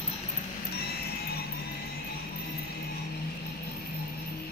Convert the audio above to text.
(no speech)